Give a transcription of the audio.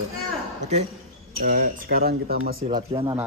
Oke, sekarang kita masih latihan anak.